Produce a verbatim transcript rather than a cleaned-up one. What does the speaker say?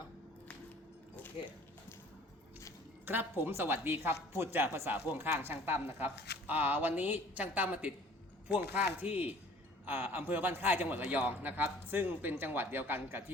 โอเค ครับผมสวัสดีครับพูดจากภาษาพ่วงข้างช่างตั้มนะครับอ่าวันนี้ช่างตั้มมาติดพ่วงข้างที่อ่าอำเภอบ้านค่ายจังหวัดระยองนะครับ ซึ่งเป็นจังหวัดเดียวกันกับที่